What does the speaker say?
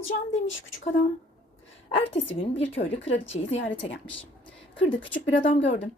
Alacağım demiş küçük adam. Ertesi gün bir köylü kraliçeyi ziyarete gelmiş. Kırda küçük bir adam gördüm.